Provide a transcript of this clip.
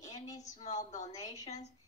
Any small donations.